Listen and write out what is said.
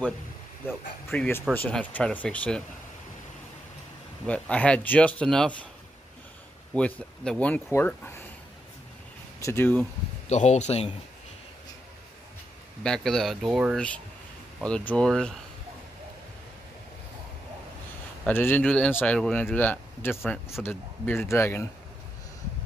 What the previous person has tried to fix it. But I had just enough with the 1 quart to do the whole thing. Back of the doors, all the drawers. I didn't do the inside. We're going to do that different for the bearded dragon.